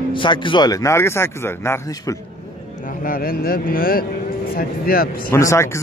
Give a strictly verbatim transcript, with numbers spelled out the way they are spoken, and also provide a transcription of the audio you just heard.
Sakkiz oylik. Narigi sakkiz oylik. Narxi nechi pul? Narxlari endi buni sakkiz deyapmiz. Buni sakkiz.